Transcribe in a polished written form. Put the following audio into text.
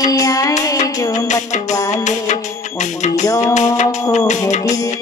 आए जो मतवाले, उन वीरों को है दिल।